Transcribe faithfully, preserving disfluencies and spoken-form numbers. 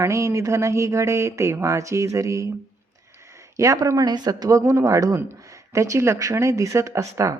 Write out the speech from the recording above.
निधनही घडे तेव्हाची जरी. याप्रमाणे सत्वगुण वाढून त्याची लक्षणे दिसत असता.